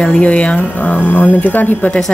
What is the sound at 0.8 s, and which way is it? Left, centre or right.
Speech, left.